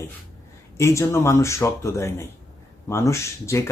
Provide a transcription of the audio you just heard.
এই জন্য মানুষ রক্ত দেয় নাই। মানুষ যে